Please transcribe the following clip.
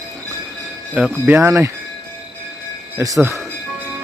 बिहानै यस्तो।